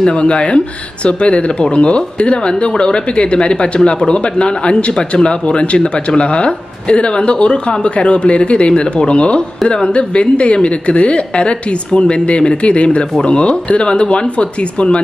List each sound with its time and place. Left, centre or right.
0.0 s a woman's voice: left